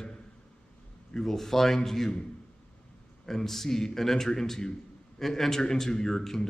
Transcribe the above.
We will find you and see and enter into your kingdom.